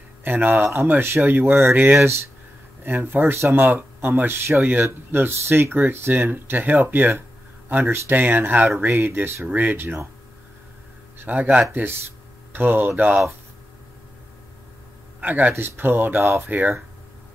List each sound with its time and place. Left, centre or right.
0.2 s speech: right
8.9 s speech: right
11.2 s speech: right
15.1 s speech: right
15.5 s speech: right
16.2 s speech: right
16.4 s speech: right